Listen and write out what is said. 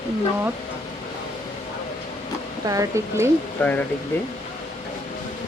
নথ, tiara Tikli. Tiara Tikli.